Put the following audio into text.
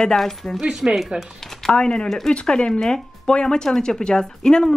Ne dersin? 3 maker. Aynen öyle. 3 kalemle boyama challenge yapacağız. İnanın.